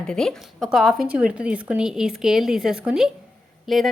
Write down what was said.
ఒక half inch విడత తీసుకుని ఈ స్కేల్ తీసేసుకుని, లేదా.